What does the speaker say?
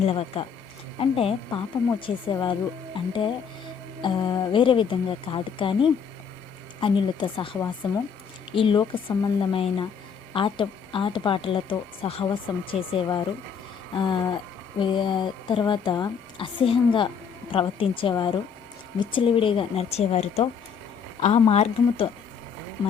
నిలవక. అంటే పాపము చేసేవారు అంటే వేరే విధంగా కాదు, కానీ అన్యులతో సహవాసము, ఈ లోక సంబంధమైన ఆటపాటలతో సహవాసం చేసేవారు, తర్వాత అసహ్యంగా ప్రవర్తించేవారు, విచ్చలవిడిగా నడిచేవారితో ఆ మార్గముతో.